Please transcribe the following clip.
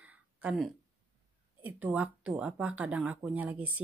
Kan itu waktu apa, kadang akunya lagi.